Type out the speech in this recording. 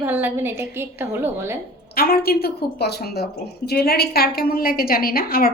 ভালো লাগবে না, এটা কি একটা হলো বলেন? আমার কিন্তু খুব পছন্দ আপু। জুয়েলারি কার কেমন লাগে জানি না, আমার।